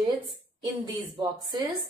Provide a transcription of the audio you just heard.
In these boxes.